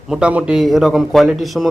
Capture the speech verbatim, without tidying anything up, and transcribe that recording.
মোটামুটি এরকম কোয়ালিটির।